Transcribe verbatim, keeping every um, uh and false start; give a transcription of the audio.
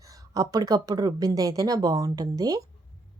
అప్పటికప్పుడు రుబ్బింది అయితేనే బాగుంటుంది.